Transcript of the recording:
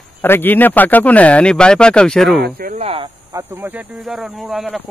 అరే గిన్నె పక్కకునే నీ బాయ్ పక్కకు చెరువు. చెల్ల ఆ తుమ్మ చెట్టు మీద 200-300.